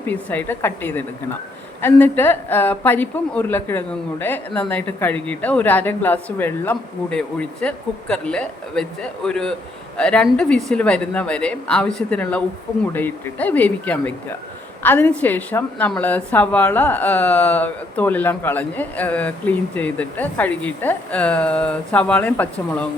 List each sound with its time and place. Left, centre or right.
0.1 s a woman's voice: centre